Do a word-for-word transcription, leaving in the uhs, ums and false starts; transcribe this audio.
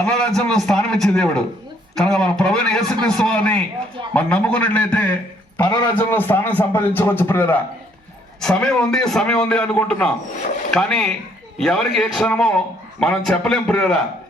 పరరాజ్యంలో స్థానం ఇచ్చే దేవుడు కనుక మన ప్రభువైన యేసుక్రీస్తు వారిని మనం నమ్ముకున్నట్లయితే పరరాజ్యంలో స్థానం సంపాదించవచ్చు ప్రియులారా. సమయం ఉంది, సమయం ఉంది అనుకుంటున్నాం, కానీ ఎవరికి ఏ క్షణమో మనం చెప్పలేం ప్రియులారా.